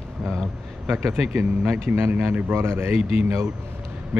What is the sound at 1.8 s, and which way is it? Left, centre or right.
Speech, right.